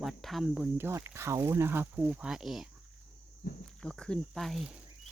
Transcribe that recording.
วัดถ้ำบนยอดเขานะคะภูผาแอก ก็ขึ้นไป